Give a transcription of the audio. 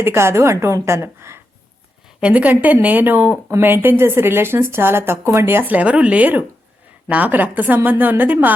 కాదు అంటూ ఉంటాను. ఎందుకంటే నేను మెయింటైన్ చేసే రిలేషన్స్ చాలా తక్కువ అండి, అసలు ఎవరూ లేరు. నాకు రక్త సంబంధం ఉన్నది మా